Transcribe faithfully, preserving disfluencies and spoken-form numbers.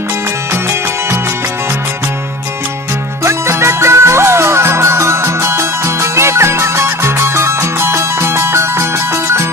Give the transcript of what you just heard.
(no speech)